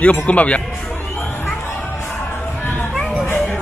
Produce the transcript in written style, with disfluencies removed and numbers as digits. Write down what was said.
이거 볶음밥이야.